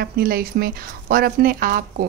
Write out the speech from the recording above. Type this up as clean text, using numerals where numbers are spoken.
अपनी लाइफ में और अपने आप को।